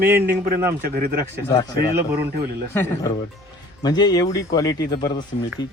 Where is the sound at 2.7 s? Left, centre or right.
Centre.